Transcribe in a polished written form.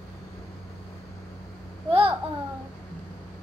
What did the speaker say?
Whoa.